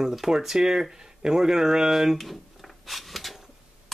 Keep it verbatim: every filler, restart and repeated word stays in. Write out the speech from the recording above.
One of the ports here, and we're gonna run.